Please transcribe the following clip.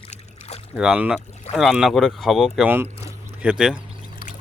রান্না রান্না করে খাবো, কেমন খেতে।